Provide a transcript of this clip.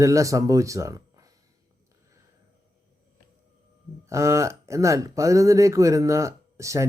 ഇതെല്ലാം സംഭവിച്ചതാണ്. എന്നാൽ 11-ലേക്ക് വരുന്ന ശനി.